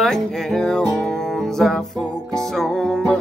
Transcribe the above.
My hounds, I focus on my